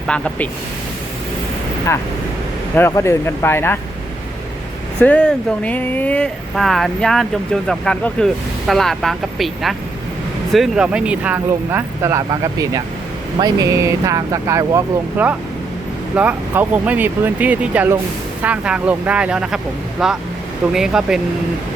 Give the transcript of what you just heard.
บางกะปิ อ่ะ แล้วเราก็เดินกันไปนะ ซึ่งตรงนี้ผ่านย่านชุมชนสำคัญก็คือตลาดบางกะปินะ ซึ่งเราไม่มีทางลงนะ ตลาดบางกะปิเนี่ย ไม่มีทางสกายวอล์กลง เพราะเขาคงไม่มีพื้นที่ที่จะลงสร้างทางลงได้แล้วนะครับผม เพราะตรงนี้ก็เป็น